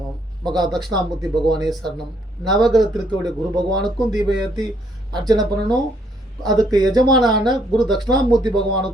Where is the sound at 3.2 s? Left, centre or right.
Centre.